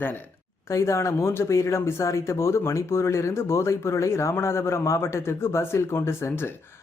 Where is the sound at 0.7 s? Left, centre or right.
Left.